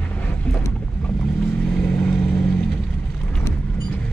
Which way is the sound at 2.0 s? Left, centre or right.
Left.